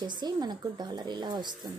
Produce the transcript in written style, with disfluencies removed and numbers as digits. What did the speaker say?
వచ్చేసి మనకు డాలర్ ఇలా వస్తుంది.